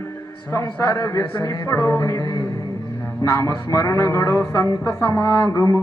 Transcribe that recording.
संसार व्यसनी पडो निधी, नामस्मरण घडो संत समागम.